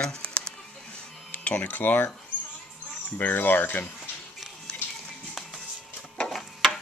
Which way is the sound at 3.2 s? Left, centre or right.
Left.